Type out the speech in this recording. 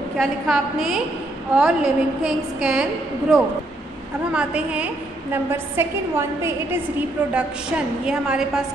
क्या लिखा आपने? All living things can grow. अब हम आते हैं number second one पे, it is reproduction. ये हमारे पास।